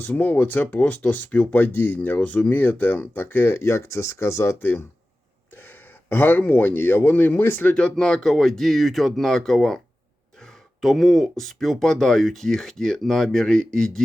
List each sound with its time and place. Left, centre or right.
0.0 s speech: left
5.5 s speech: left
7.7 s speech: centre